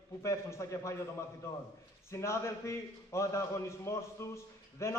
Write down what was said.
Που πέφτουν στα κεφάλια των μαθητών. Συνάδελφοι, ο ανταγωνισμός τους δεν